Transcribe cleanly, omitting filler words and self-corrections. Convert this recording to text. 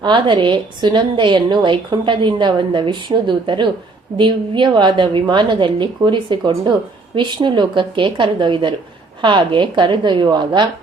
ಆದರೆ ಸುನಂದೆಯನ್ನು ವೈಕುಂಠದಿಂದ ಬಂದ ವಿಷ್ಣುದೂತರು ದಿವ್ಯವಾದ ವಿಮಾನದಲ್ಲಿ ಕೂರಿಸಿಕೊಂಡು ವಿಷ್ಣು ಲೋಕಕ್ಕೆ ಕರೆದೊಯ್ದರು. ಹಾಗೆ ಕರೆದೊಯ್ಯುವಾಗ.